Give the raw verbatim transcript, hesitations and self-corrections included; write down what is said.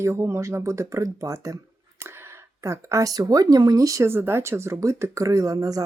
Його можна буде придбати. Так, а сьогодні мені ще задача зробити крила на завтра.